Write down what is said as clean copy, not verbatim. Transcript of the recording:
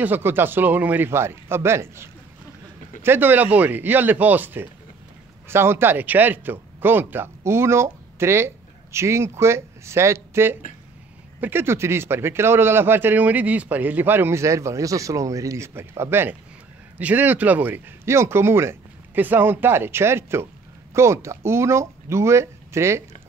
Io so contare solo con numeri pari, va bene. Te dove lavori? Io alle poste. Sa contare? Certo. Conta 1, 3, 5, 7. Perché tutti dispari? Perché lavoro dalla parte dei numeri dispari e li pari non mi servono, io so solo numeri dispari, va bene? Dice, te dove tu lavori? Io ho un comune che sa contare, certo. Conta 1, 2, 3,